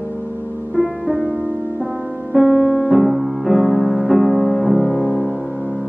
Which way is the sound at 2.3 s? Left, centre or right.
Centre.